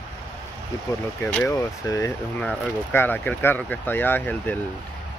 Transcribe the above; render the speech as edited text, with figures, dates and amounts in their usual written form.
Y por lo que veo se ve algo cara. Aquel carro que está allá es el del